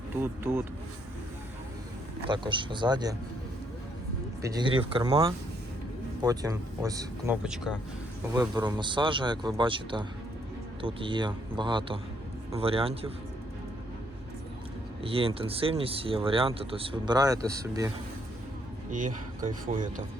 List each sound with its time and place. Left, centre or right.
0.2 s speech: centre
2.3 s speech: centre
4.4 s speech: centre
15.0 s speech: centre
18.9 s speech: right